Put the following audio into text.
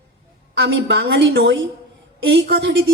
আমি বাঙালি নই, এই কথাটি।